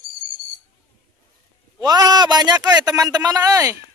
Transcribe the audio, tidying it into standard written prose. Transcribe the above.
Wah, banyak euy teman-teman euy.